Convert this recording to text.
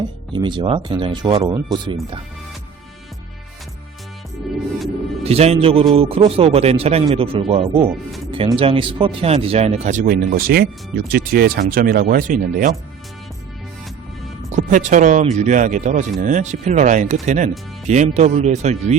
이미지와 굉장히 조화로운 모습입니다. 디자인적으로 크로스오버된 차량임에도 불구하고 굉장히 스포티한 디자인을 가지고 있는 것이 6GT의 장점이라고 할 수 있는데요. 쿠페처럼 유려하게 떨어지는 C필러 라인 끝에는 BMW에서